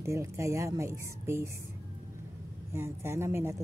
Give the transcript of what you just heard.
Kaya may space. Yan, sana may natutunan.